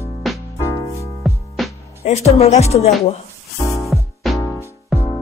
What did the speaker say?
Esto es malgasto de agua.